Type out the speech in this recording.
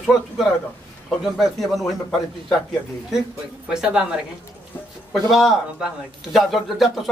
छोड़ चुका रह दो हम जोन पैसे बन वही में पानी पी चाय पिया दिए, ठीक? पैसा बा हमारे के। पैसा बा? हाँ, बा हमारे के। तो जा जा, जा तो।